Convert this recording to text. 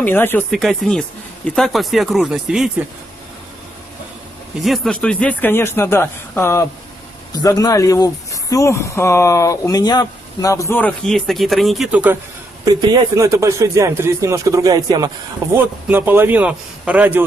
И начал стекать вниз. И так по всей окружности, видите? Единственное, что здесь, конечно, да, загнали его всю. У меня на обзорах есть такие тройники, только предприятие, но это большой диаметр, здесь немножко другая тема. Вот наполовину радиус.